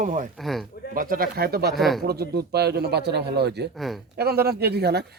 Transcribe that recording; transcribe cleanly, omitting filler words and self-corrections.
হয়। হ্যাঁ। বাচ্চাটা খায় তো বাচ্চাটা প্রচুর দুধ পায়, ওই জন্য বাচ্চাটা ভালো হয়েছে। হ্যাঁ। এখন ধরেন কেজি খানাক।